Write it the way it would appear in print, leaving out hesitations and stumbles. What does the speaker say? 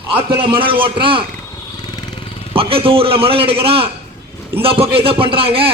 ஆத்துல மணல் ஓட்டுறான், பக்கத்து ஊர்ல மணல் எடுக்கிறான், இந்த பக்கம் இதை பண்றாங்க.